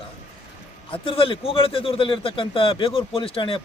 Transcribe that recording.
ಹತ್ತಿರದಲ್ಲಿ ಕೂಗಳತೆ ದೂರದಲ್ಲಿರ್ತಕ್ಕಂಥ ಬೇಗೂರು ಪೊಲೀಸ್ ಠಾಣೆಯ.